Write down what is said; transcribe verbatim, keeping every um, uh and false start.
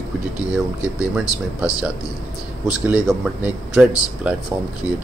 Liquidity है उनके payments में फंस जाती है। उसके लिए गवर्नमेंट ने एक trades platform create.